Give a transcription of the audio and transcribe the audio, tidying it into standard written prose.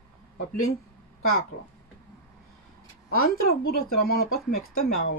Aplink kaklą. Antras būdas yra mano pats mėgstamiausias.